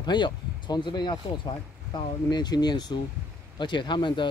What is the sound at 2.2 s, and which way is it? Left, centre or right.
Speech, left.